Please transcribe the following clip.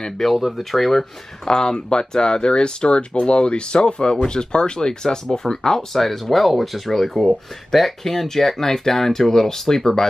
And build of the trailer, but there is storage below the sofa, which is partially accessible from outside as well, which is really cool. That can jackknife down into a little sleeper, by